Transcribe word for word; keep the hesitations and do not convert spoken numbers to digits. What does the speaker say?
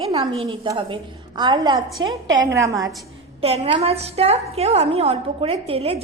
নামিয়ে নিতে হবে। আর লাগছে ট্যাংরা মাছ। ট্যাংরা মাছটাকেও আমি অল্প করে তেলে।